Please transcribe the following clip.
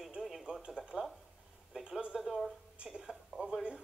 You do? You go to the club, they close the door over you.